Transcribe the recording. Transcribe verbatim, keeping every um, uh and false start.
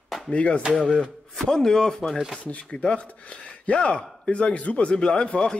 Mega-Serie von Nerf, man hätte es nicht gedacht. Ja, ist eigentlich super simpel einfach.